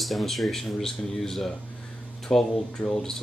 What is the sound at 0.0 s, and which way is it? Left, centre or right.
Speech, centre.